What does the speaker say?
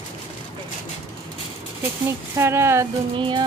Technique ছাড়া দুনিয়া।